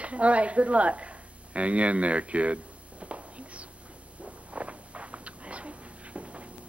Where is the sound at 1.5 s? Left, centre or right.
Right.